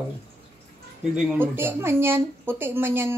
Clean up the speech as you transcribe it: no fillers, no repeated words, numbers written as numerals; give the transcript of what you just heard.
Hilingon mo dyan. Puti man yan. Puti man yan.